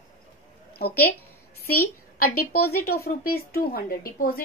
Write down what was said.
Okay, C, a deposit of rupees 200. Deposit.